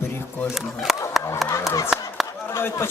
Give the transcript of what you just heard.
Беріг кожного. Правда, молодець. Гарно.